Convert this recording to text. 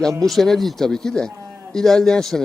Yani bu sene değil tabii ki de ilerleyen sene.